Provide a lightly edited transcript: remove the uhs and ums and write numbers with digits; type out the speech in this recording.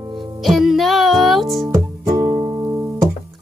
In notes.